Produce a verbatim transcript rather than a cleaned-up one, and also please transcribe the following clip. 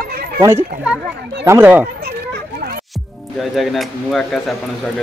କ'ଣ ହେଇଛି? କାମୁଡ଼ି ଦେବ। ଜୟ ଜଗନ୍ନାଥ, ମୁଁ ଆକାଶ, ଆପଣ ସ୍ୱାଗତ।